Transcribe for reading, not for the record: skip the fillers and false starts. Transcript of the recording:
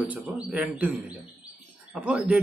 വെച്ചപ്പോൾ എണീറ്റ് നിന്നില്ല. അപ്പോൾ.